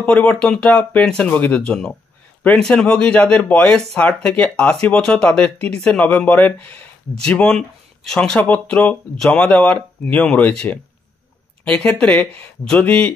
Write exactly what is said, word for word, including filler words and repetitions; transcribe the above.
পরিবর্তনটা পেনশনভোগীদের জন্য। পেনশনভোগী যাদের বয়স ষাট থেকে আশি বছর, তাদের তিরিশে নভেম্বরের জীবন শংসাপত্র জমা দেওয়ার নিয়ম রয়েছে। এক্ষেত্রে যদি